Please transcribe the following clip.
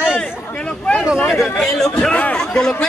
Que lo.